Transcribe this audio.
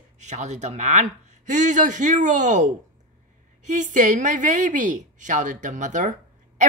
Shouted the man. He's a hero! He saved my baby, shouted the mother.